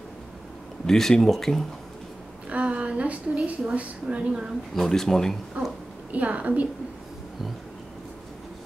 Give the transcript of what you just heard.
Do you see him walking? Last 2 days he was running around. No, this morning. Oh, yeah, a bit.